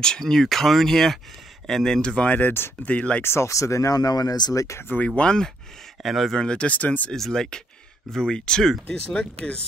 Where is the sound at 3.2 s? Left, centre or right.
Left.